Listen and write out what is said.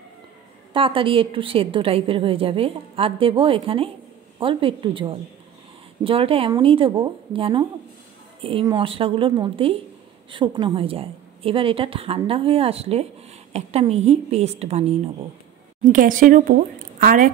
তাড়াতাড়ি একটু সেদ্ধ টাইপের হয়ে যাবে। আর দেবো এখানে অল্প একটু জল। জলটা এমনই দেবো যেন এই মশলাগুলোর মধ্যেই শুকনো হয়ে যায়। এবার এটা ঠান্ডা হয়ে আসলে একটা মিহি পেস্ট বানিয়ে নেব। গ্যাসের ওপর আর এক